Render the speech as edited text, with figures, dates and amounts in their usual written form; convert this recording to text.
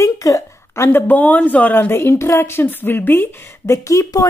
Think அந்த bonds R அந்த interactions will be the key point.